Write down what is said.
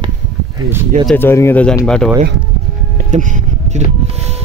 यो चाहिँ चौरिङ्गे जाने बाटो भयो। एकदम छिटो।